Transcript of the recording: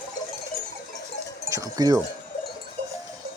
Çıkıp gidiyorum.